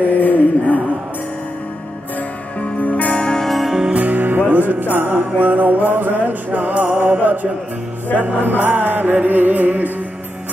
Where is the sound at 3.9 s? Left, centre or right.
Right.